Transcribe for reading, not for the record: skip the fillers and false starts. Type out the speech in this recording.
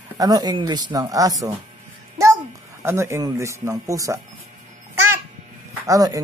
Ano English ng aso? Dog. Ano English ng pusa? Cat. Ano